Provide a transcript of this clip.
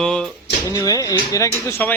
তো এনিওয়ে এরা কিন্তু সবাই।